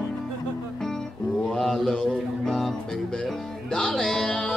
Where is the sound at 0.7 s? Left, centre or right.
Centre.